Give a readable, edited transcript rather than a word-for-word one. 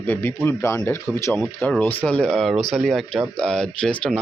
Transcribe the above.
বিপুল ব্র্যান্ডের খুবই চমৎকার রোসালিয়া একটা ড্রেসটার নাম।